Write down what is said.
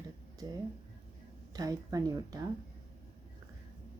எடுத்து டைட் பண்ணி விட்டால்.